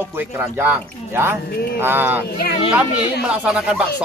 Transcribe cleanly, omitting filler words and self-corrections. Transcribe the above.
Kue keranjang, ya. Nah, kami melaksanakan bakso.